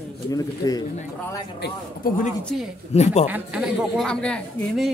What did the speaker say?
Banyune gede. Apa nggone iki, Cek? Nyapa? Enek kok kolam kae. Ngene.